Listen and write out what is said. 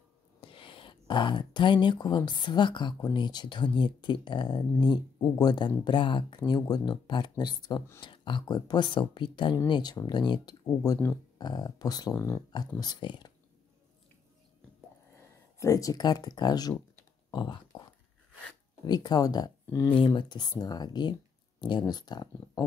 Taj neko vam svakako neće donijeti ni ugodan brak, ni ugodno partnerstvo. Ako je posao u pitanju, neće vam donijeti ugodnu poslovnu atmosferu. Sljedeće karte kažu ovako. Vi kao da nemate snage, jednostavno.